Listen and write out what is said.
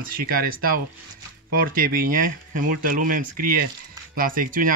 Și care stau foarte bine. Multă lume îmi scrie la secțiunea.